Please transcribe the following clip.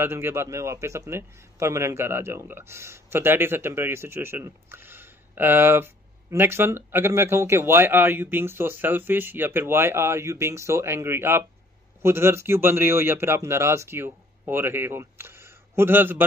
दिन के बाद मैं वापस अपने परमानेंट घर आ जाऊंगा। So that is a temporary situation. Next one, अगर मैं कहूँ कि why are you being so selfish या फिर why are you being so angry, आप खुदगर्ज क्यों बन रहे हो या फिर आप नाराज़ क्यों हो रहे हो। खुदगर्ज।